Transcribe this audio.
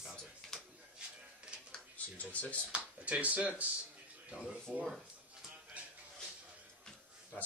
Bounce it. So you take 6? I take 6. Down to 4. Pass.